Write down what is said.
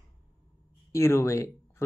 ಇರುವೆ.